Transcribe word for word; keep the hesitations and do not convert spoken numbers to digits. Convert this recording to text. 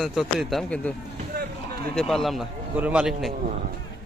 তথ্য দিতাম, কিন্তু দিতে পারলাম না, গরুর মালিক নেই।